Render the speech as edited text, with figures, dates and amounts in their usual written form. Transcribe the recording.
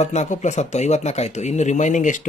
44 plus 10 54 ಆಯಿತು. ಇನ್ನು remaining ಎಷ್ಟು?